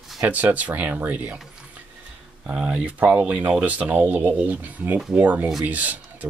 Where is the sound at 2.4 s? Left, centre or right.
Centre.